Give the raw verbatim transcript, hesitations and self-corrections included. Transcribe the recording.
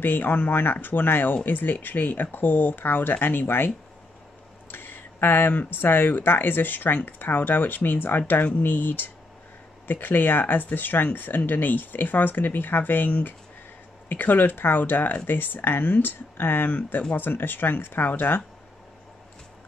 Be on my natural nail is literally a core powder anyway. Um, so that is a strength powder, which means I don't need the clear as the strength underneath. If I was gonna be having a coloured powder at this end, um, that wasn't a strength powder,